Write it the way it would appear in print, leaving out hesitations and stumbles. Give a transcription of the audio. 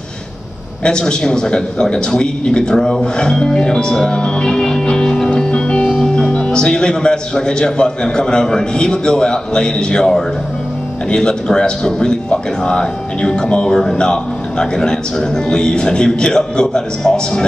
Answer machine was like a tweet you could throw. It was so you leave a message like, "Hey, Jeff Buckley, I'm coming over," and he would go out and lay in his yard, and he'd let the grass grow really fucking high, and you would come over and knock and not get an answer and then leave, and he would get up and go about his awesome day.